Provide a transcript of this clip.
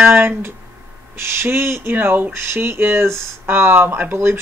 And she, you know, she is, I believe